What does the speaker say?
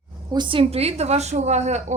Усім привіт! До вашої уваги.